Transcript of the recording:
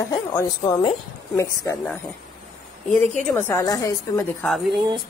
है और इसको हमें मिक्स करना है। ये देखिए जो मसाला है इस पे मैं दिखा भी रही हूँ, इस।